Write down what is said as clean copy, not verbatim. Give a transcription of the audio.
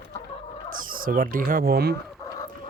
สวัสดีครับผม